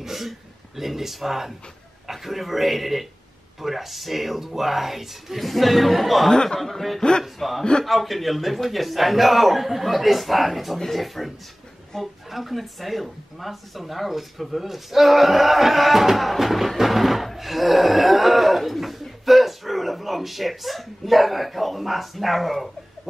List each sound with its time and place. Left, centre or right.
0.0 s a man's voice: centre
6.3 s speech: left
6.6 s a man's voice: centre
7.0 s speech: left
7.3 s a man's voice: centre